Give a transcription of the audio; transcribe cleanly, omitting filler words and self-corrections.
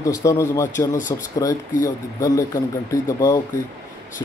دوستانو، زما چینل سبسکرایب کړئ او د بیل آیکن غنټۍ دباو کړئ.